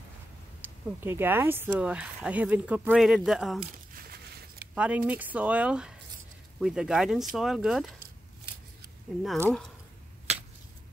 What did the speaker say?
Okay guys, so I have incorporated the potting mix soil with the garden soil, good. And now